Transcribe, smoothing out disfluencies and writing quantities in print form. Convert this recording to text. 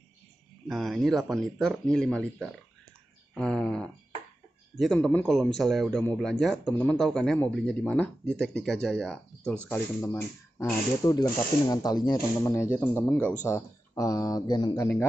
Nah, ini 8 liter, ini 5 liter. Nah, jadi teman-teman kalau misalnya udah mau belanja, teman-teman tahu kan ya mau belinya di mana? Di Teknika Jaya. Betul sekali teman-teman. Nah, dia tuh dilengkapi dengan talinya ya teman-teman ya. Jadi teman-teman nggak usah gandeng-gandeng.